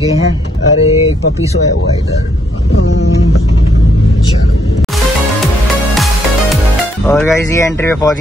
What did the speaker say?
गए हैं। अरे एक पपी सोया हुआ है इधर। चलो। और गाइस ये एंट्री पे पहुंच।